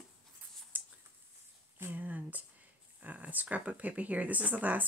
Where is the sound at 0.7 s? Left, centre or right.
Right.